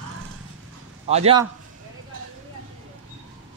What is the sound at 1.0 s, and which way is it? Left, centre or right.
Speech, centre.